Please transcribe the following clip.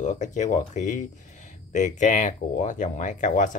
Cái chế hòa khí TK của dòng máy Kawasaki.